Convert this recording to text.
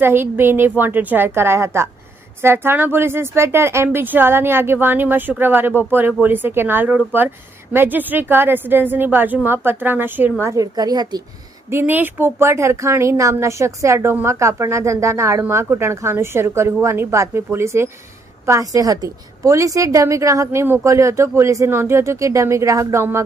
સહિત બેને વોન્ટેડ જાહેર કરાયા હતા. સરથાણા police inspector MB ઝાલાની આગેવાનીમાં શુક્રવારે બપોરે પોલીસે કેનાલ રોડ ઉપર મેજિસ્ટ્રિકા રેસિડેન્સીની બાજુમાં પતરાના શેડમાં રેડ કરી હતી. દિનેશ પોપટ હરખાણી નામના શખ્સે આ ડોમમાં કાપડના ધંધાના આડમાં કૂટણખાનું શરૂ કર્યું હોવાની બાતમી પોલીસે પાસે હતી. પોલીસે ડમી ગ્રાહકને મોકલ્યો હતો. પોલીસે નોંધ્યું હતું કે ડમી ગ્રાહક ડોમમાં.